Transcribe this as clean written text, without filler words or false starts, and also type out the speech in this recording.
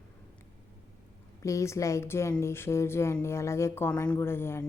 Please like చేయండి, share చేయండి, అలాగే కామెంట్ కూడా చేయండి.